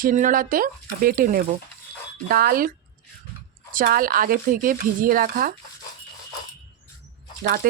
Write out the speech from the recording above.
শিলনোড়াতে বেটে নেব। ডাল চাল আগে থেকে ভিজিয়ে রাখা, রাতে।